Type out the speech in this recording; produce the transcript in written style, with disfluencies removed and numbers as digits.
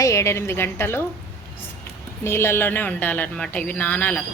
7-8 గంటలు నీళ్ళల్లోనే ఉండాలన్నమాట. ఇవి నానాల.